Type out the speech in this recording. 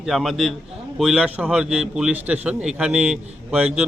যে আমাদের কৈলাসহর যে পুলিশ স্টেশন, এখানে কয়েকজন।